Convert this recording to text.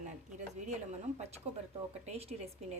ఈరోజు వీడియోలో మనం పచ్చి కొబ్బరితో ఒక టేస్టీ రెసిపీని.